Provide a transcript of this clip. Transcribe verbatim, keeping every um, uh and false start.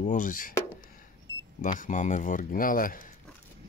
Ułożyć. Dach mamy w oryginale.